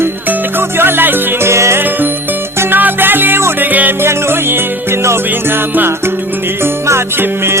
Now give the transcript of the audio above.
တခုပြောလိုက်ချင်တယ်။ ကျွန်တော်သဲလေးကို တကယ်မြတ်နိုးရင် ကျွန်တော်ဘေးနားမှာ အတူနေမှဖြစ်မယ်။